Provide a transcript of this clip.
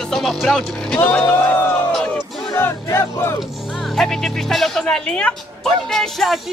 É só uma fraude, então vai tomar esse nocaute. Rap de freestyle, eu tô na linha, pode deixar que